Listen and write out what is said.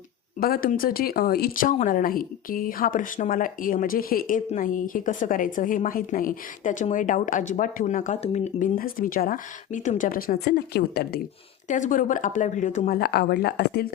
बघा, तुमचं जी इच्छा होणार नाही की हा प्रश्न मला म्हणजे हे येत नाही, हे कसं करायचं हे माहीत नाही, त्याच्यामुळे डाऊट अजिबात ठेवू नका. तुम्ही बिनधास्त विचारा, मी तुमच्या प्रश्नाचं नक्की उत्तर देईल. त्याचबरोबर आपला व्हिडिओ तुम्हाला आवडला असेल.